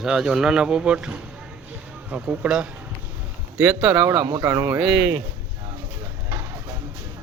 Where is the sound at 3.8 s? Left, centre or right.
Centre.